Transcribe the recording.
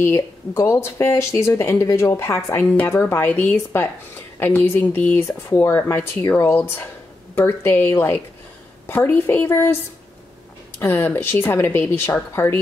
Goldfish, these are the individual packs. I never buy these, but I'm using these for my 2-year-old's birthday, like party favors. She's having a baby shark party.